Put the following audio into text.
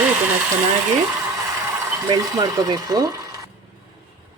ಇದನ್ನು ಚೆನ್ನಾಗಿ ಮೆಲ್ಟ್ ಮಾಡ್ಕೋಬೇಕು.